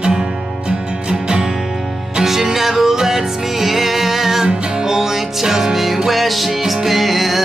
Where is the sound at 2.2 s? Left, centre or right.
Centre.